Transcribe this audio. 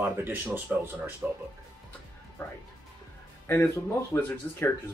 Lot of additional spells in our spell book. Right. And as with most wizards, this character is